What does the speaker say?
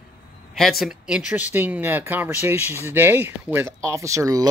Had some interesting conversations today with Officer